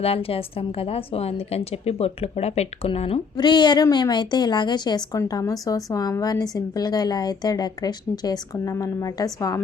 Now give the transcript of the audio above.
చేస్తాం కదా, సో అందుకని చెప్పి బొట్లు కూడా పెట్టుకున్నాను. ఎవ్రీ ఇయర్ మేమైతే ఇలాగే చేసుకుంటాము. సో స్వామివారిని సింపుల్గా ఇలా అయితే డెకరేషన్ చేసుకున్నాం అనమాట. స్వామి.